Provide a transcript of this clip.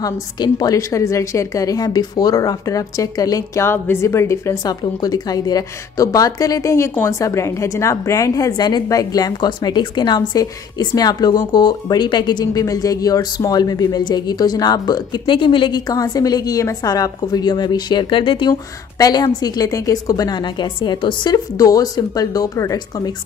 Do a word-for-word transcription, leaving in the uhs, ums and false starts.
हम skin polish का result share कर रहे हैं, बिफोर और आफ्टर आप चेक कर लें क्या विजिबल डिफरेंस आप लोगों को दिखाई दे रहा है। तो बात कर लेते हैं ये कौन सा ब्रांड है। जनाब ब्रांड है zenith bye glam cosmetics के नाम से। इसमें आप लोगों को बड़ी पैकेजिंग भी मिल जाएगी और स्मॉल में भी मिल जाएगी। तो जनाब कितने की मिलेगी, कहाँ से मिलेगी, ये मैं सारा आपको वीडियो में अभी शेयर कर देती हूँ। पहले हम सीख लेते हैं कि इसको बनाना कैसे है। तो सिर्फ दो सिंपल दो प्रोडक्ट्स को मिक्स।